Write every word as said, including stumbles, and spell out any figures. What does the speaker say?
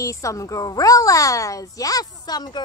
Some gorillas. Yes, some gorillas.